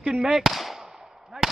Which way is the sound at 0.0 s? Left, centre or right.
Centre.